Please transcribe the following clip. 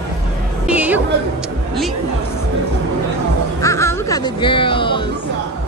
You look at the girls.